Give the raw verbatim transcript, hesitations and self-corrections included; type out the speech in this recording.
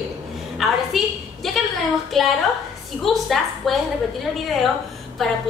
Ahora sí, ya que lo tenemos claro, si gustas puedes repetir el video para poder